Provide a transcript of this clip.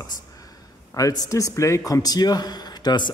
Als Display kommt hier das